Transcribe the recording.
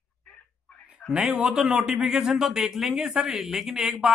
नहीं, वो तो नोटिफिकेशन तो देख लेंगे सर, लेकिन एक बार।